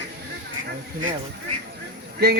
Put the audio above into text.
শুনে এখন।